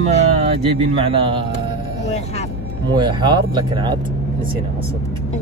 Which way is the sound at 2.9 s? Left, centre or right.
Centre.